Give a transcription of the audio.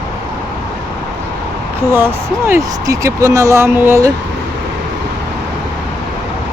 Клас. Ой, скільки поналамували.